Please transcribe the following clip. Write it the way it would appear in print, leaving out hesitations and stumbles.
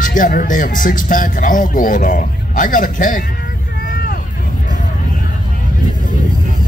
She got her damn six-pack and all going on. I got a keg.